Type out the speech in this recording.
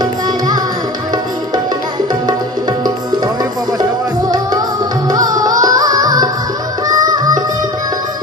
বাবা, শাবাশ।